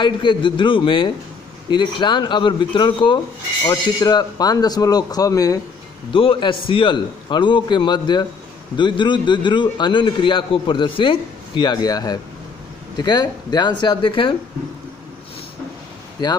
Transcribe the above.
के द्विध्रुव में इलेक्ट्रॉन अभ्र वितरण को और चित्र 5.ख में दो HCl अणुओं के मध्य द्विध्रुव द्विध्रुव अन्योन्य क्रिया को प्रदर्शित किया गया है। ठीक है, ध्यान से आप देखें, यहाँ।